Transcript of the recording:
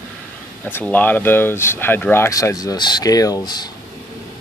That's a lot of those hydroxides, those scales.